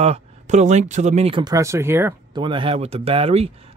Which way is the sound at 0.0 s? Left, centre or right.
Right.